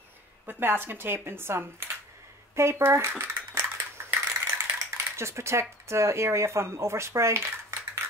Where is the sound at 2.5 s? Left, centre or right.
Right.